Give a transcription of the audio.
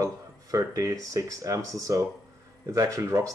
36 amps or so. It actually drops.